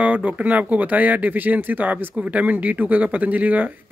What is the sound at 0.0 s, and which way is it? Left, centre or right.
Speech, right.